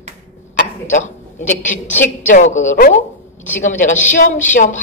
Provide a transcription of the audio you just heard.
아시겠죠? 이제 규칙적으로 지금은 제가 쉬엄쉬엄.